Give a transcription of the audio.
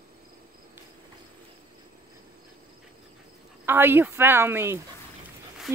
Oh, you found me.